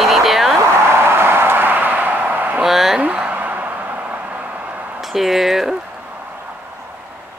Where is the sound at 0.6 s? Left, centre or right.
Right.